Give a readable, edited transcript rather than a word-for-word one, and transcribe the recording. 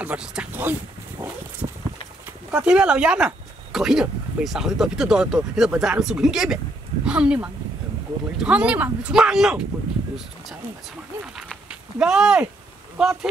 कथी भेलौ या ना? कही ना पैसा होते तो अभी तो दो तो नहीं तो बाजार में से घूम के आबे। हम नहीं मांग, हम नहीं मांग, मांगनो। गाय कथी।